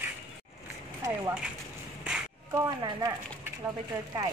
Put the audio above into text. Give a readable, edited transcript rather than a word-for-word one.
ใครวะ ก็วันนั้นอะเราไปเจอไก่